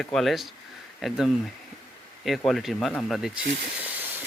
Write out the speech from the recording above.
College একদম এ কোয়ালিটির মাল আমরা দেখছি।